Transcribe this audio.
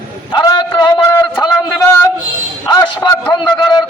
তারেক রহমানের সালাম দিবেন, আশফাক খন্দকারের।